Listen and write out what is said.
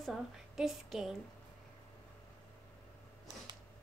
This game.